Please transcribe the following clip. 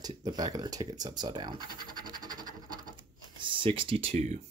The back of their tickets upside down. 62.